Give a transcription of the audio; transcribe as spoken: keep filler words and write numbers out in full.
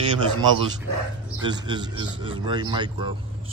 And his mother's is, is, is, is very micro.